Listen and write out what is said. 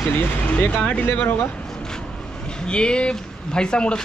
के लिए ये कहाँ डिलीवर होगा? ये भैंसा मुड़ा।